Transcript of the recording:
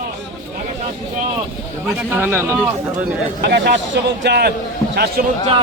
750, 750।